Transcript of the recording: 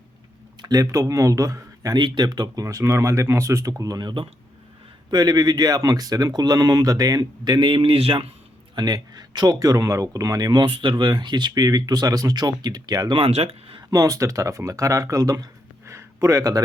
Laptopum oldu. Yani ilk laptop kullanışım. Normalde hep masaüstü kullanıyordum. Böyle bir video yapmak istedim. Kullanımımı da deneyimleyeceğim. Hani çok yorumlar okudum. Hani Monster ve HP Victus arasında çok gidip geldim ancak Monster tarafında karar kıldım. Buraya kadar.